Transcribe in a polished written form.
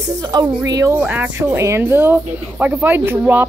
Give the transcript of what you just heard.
This is a real, actual anvil. Like, if I drop